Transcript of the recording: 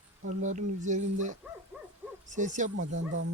Arıların üzerinde ses yapmadan damla.